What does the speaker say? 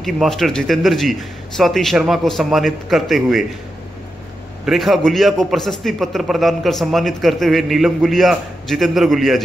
की मास्टर जितेंद्र जी स्वाति शर्मा को सम्मानित करते हुए, रेखा गुलिया को प्रशस्ति पत्र प्रदान कर सम्मानित करते हुए नीलम गुलिया, जितेंद्र गुलिया।